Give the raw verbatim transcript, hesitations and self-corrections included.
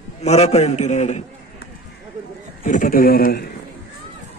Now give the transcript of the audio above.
మరొక empty ride Tirupati ద్వారా.